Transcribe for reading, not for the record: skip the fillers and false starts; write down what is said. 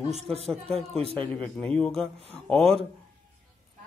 Use कर सकता है, कोई साइड इफेक्ट नहीं होगा। और।